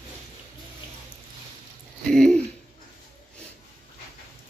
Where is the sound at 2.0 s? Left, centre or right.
Centre.